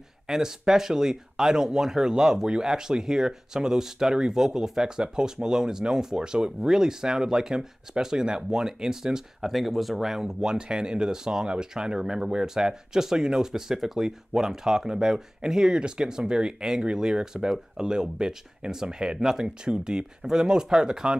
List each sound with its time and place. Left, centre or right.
0.3 s speech: centre
9.5 s speech: centre